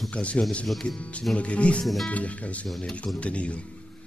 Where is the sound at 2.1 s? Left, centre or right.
Left.